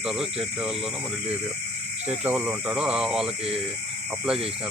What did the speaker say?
ఉంటారు స్టేట్ లెవెల్లోనూ మరి స్టేట్ లెవెల్లో ఉంటాడు. వాళ్ళకి అప్లై చేసినారు.